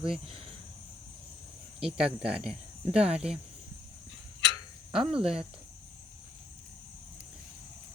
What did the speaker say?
І так далі. Далі. Омлет.